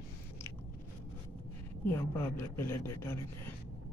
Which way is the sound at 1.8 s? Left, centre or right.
Centre.